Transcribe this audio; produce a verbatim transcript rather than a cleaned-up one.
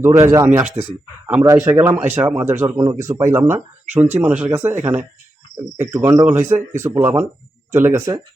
দৌড়ে যা, আমি আসতেছি। আমরা আইসা গেলাম, আইসা মাঝের চর কোনো কিছু পাইলাম না। শুনছি মানুষের কাছে এখানে একটু গন্ডগোল হয়েছে, কিছু পোলাপান চলে গেছে।